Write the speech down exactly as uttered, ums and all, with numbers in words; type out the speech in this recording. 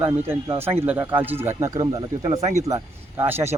आम्ही त्यांना सांगितलं का कालचीच घटनाक्रम झाला, तो त्यांना सांगितला का अशा अशा.